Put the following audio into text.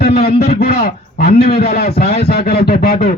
అందరికీ కూడా అన్ని విధాల సహాయ సహకారాలతో పాటు.